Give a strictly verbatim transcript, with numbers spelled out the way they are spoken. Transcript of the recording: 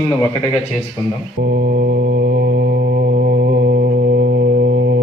ఒకటిగా చేసుకుందాం.